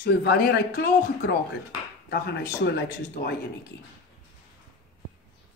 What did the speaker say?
So wanneer hy klaar gekraak het, dan gaan hy so lyk soos daai enetjie.